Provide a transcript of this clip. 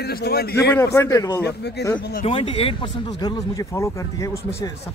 ये बना कंटेंट बोल। 28% गर्ल्स मुझे फॉलो करती है, उसमें से।